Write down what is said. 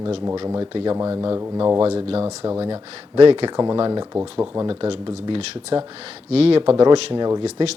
Не зможемо йти, я маю на увазі для населення. Деяких комунальних послуг, вони теж збільшаться. І подорожчання логістичних.